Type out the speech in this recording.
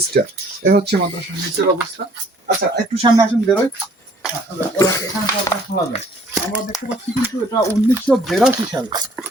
এ হচ্ছে মাদ্রাসার নিচের অবস্থা। আচ্ছা, একটু সামনে আসেন, বেরোয়। এখানে পর্দা খোলা যায়। আমরা দেখতে পাচ্ছি কিন্তু এটা 1982 সালে।